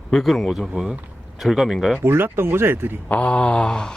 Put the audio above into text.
왜 그런 거죠, 그거는? 절감인가요? 몰랐던 거죠, 애들이. 아.